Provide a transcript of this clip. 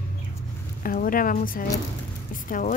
Ahora vamos a ver esta otra.